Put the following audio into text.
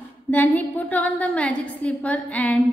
Then he put on the magic slipper and